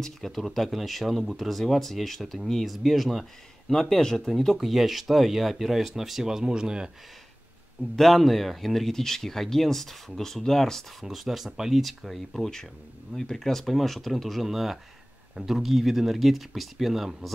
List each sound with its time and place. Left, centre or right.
0.0 s speech: centre
4.6 s speech: centre
7.9 s speech: centre
11.1 s speech: centre